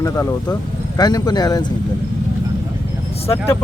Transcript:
करण्यात आलं होतं. काय नेमकं न्यायालयाने सांगितलेलं आहे? सत्य.